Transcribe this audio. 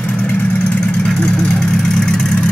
(no speech)